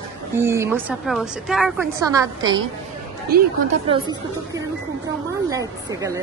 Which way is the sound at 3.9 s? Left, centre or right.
Centre.